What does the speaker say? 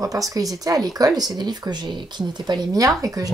Parce qu'ils étaient à l'école, c'est des livres qui n'étaient pas les miens et que j'ai